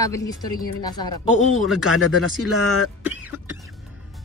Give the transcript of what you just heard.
Travel history niyo rin nasa harap. Oo, nag-Canada na sila.